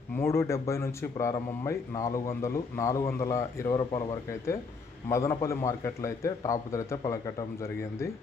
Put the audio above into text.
370 నుంచి ప్రారంభమై 400, 420 రూపాయల వరకు అయితే మదనపల్లి మార్కెట్లో అయితే టాప్ ధర అయితే పలకటం జరిగింది.